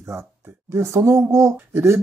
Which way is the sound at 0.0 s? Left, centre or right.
Right.